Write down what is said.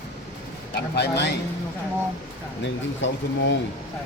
กันไฟไหม้ 1 ชั่วโมง 1 ถึง 2 ชั่วโมง